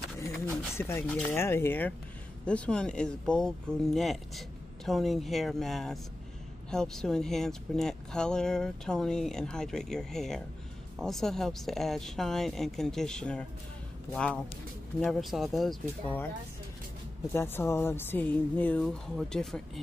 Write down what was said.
And let's see if I can get it out of here. This one is Bold Brunette Toning Hair Mask. Helps to enhance brunette color, toning, and hydrate your hair. Also helps to add shine and conditioner. Wow, never saw those before. But that's all I'm seeing new or different.